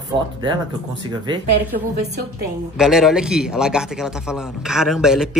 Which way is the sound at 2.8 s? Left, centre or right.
Centre.